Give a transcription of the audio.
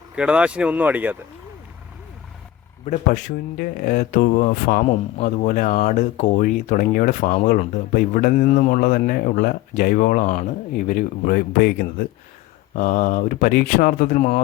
കീടനാശിനി ഒന്നും അടിക്കാത്ത. ഇവിടെ പശുവിന്റെ ഫാമും അതുപോലെ ആട്, കോഴി തുടങ്ങിയവയുടെ ഫാമുകളുണ്ട്. അപ്പോൾ ഇവിടെ നിന്നുമുള്ള തന്നെ ഉള്ള ജൈവവളമാണ് ഇവർ ഉപയോഗിക്കുന്നത്. ഒരു പരീക്ഷണാർത്ഥത്തിന്.